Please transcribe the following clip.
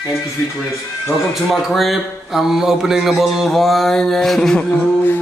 MTV Cribs. Welcome to my crib. I'm opening a bottle of wine. Yeah.